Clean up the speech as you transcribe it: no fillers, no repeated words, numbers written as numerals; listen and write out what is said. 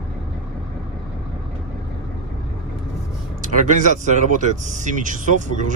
Организация работает с 7 часов,